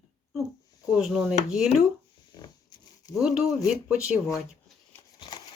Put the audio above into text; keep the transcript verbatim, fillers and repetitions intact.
Ну, кожну неділю буду відпочивати.